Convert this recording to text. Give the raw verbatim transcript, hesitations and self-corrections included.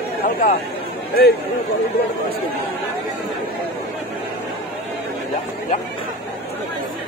হালকা এই। যা যা।